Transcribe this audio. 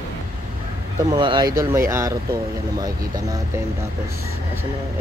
Ito mga idol, may aro to. Yan ang makikita natin. Tapos, asan na?